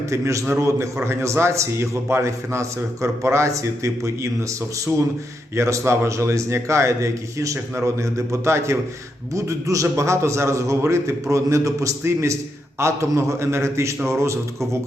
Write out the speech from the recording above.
Міжнародних організацій і глобальних фінансових корпорацій типу Інни Совсун, Ярослава Железняка і деяких інших народних депутатів будуть дуже багато зараз говорити про недопустимість атомного енергетичного розвитку в